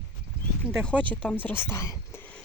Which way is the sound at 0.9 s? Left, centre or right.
Left.